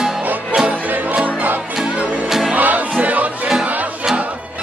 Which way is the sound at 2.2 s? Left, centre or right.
Centre.